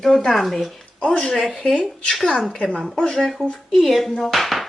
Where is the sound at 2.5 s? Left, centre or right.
Left.